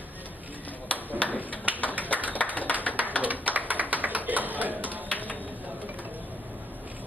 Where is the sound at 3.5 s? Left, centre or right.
Right.